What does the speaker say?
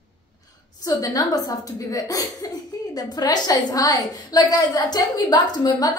So the numbers have to be there. The pressure is high. Like, take me back to my mother.